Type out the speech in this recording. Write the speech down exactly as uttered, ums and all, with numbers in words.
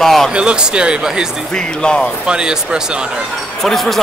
He looks scary, but he's the Vlog. Funniest person on earth. Funniest person.